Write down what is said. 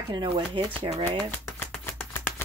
Gonna know what hits you, right?